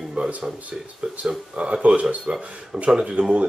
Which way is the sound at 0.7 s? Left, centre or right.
Centre.